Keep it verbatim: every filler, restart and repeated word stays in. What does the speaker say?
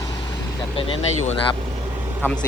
จัดไฟแนนซ์ได้อยู่นะครับ ทำสี